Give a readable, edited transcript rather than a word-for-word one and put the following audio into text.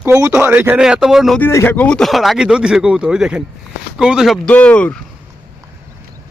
কবুতর এখানে এত বড় নদী দেখে কবুতর আগে দৌড় দিছে কবুতর, ওই দেখেন কবুতর সব দৌড়।